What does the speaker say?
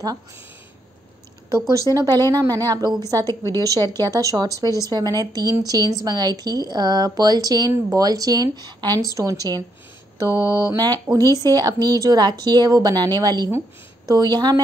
था। तो कुछ दिनों पहले ना मैंने आप लोगों के साथ एक वीडियो शेयर किया था शॉर्ट्स पे, जिसमें मैंने 3 चेन्स मंगाई थी, pearl chain, ball chain and stone chain. तो मैं उन्हीं से अपनी जो राखी है वो बनाने वाली हूँ। तो यहाँ मैं